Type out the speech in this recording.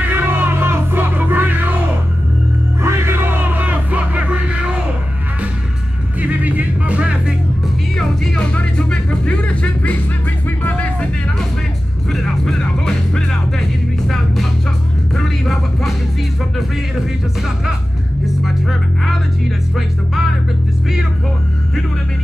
Bring it on, motherfucker, bring it on. Bring it on, motherfucker, bring it on. If you be getting my graphic, EOGO 32-bit computer chip piece slip between my lips and then I'll spit. Spit it out, go ahead, spit it out. That enemy style you up chuck. Better leave out what pocket sees from the rear, it'll be just stuck up. This is my terminology that strikes the mind and rips the speed apart. You know the many.